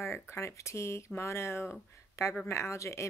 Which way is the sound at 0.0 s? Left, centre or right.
Left.